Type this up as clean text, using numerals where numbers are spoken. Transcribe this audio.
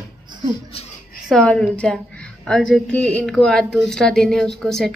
सौर ऊर्जा, और जो कि इनको आज दूसरा दिन है उसको सेट।